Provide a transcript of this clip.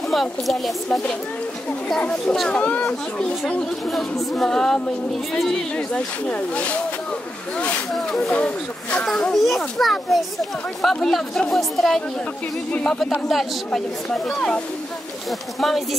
Мамку залез, смотри. С мамой вместе. А там есть папа еще? Папа там в другой стороне. Папа там дальше, пойдем смотреть папу. Мама здесь.